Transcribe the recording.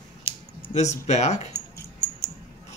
This back.